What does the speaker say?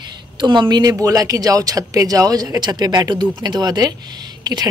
तो मम्मी ने बोला कि जाओ छत पे जाओ, जाके छत पे बैठो धूप में थोड़ा देर कि ठंड।